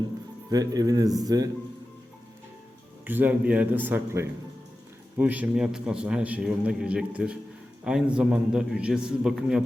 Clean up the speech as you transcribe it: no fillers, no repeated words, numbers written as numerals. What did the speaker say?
Ve evinizde güzel bir yerde saklayın. Bu işlemi yaptıktan sonra her şey yoluna girecektir. Aynı zamanda ücretsiz bakım yap.